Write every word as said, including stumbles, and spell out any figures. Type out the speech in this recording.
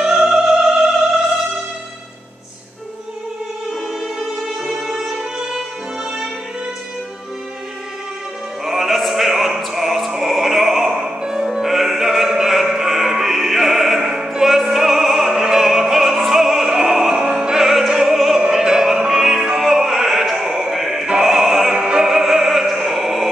Ma la speranza sola e le vendette mie quest'anima consola e giubilar mi fa, e giubilar, e giubilar.